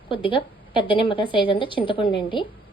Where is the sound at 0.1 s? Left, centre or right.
Centre.